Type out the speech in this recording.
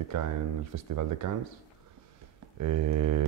En el Festival de Cannes.